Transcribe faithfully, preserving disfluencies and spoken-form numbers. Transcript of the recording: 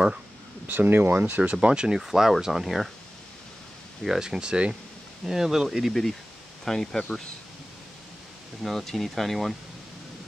Some new ones. There's a bunch of new flowers on here. You guys can see. Yeah, little itty bitty tiny peppers. There's another teeny tiny one.